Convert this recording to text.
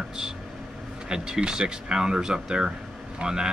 Had 2 6-pounders up there on that.